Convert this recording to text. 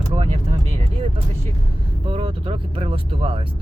Паркування автомобіля. Лівий показчик повороту трохи перелаштувались.